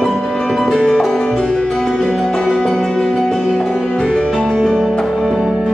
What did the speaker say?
(no speech)